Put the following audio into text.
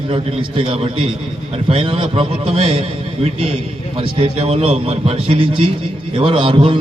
లిస్టే కాబట్టి మరి ఫైనల్గా ప్రభుత్వమే వీటిని మరి స్టేట్ లెవెల్లో మరి పరిశీలించి ఎవరు అర్హులు.